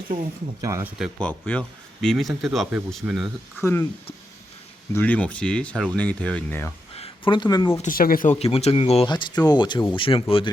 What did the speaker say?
쪽은 큰 걱정 안 하셔도 될 것 같고요. 미미 상태도 앞에 보시면은 큰 눌림 없이 잘 운행이 되어 있네요. 프론트 멤버부터 시작해서 기본적인 거 하체 쪽 어차피 오시면 보여드릴.